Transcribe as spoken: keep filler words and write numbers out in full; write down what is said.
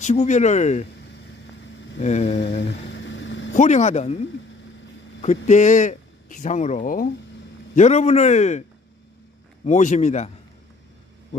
지구별을 에, 호령하던 그때의 기상으로 여러분을 모십니다.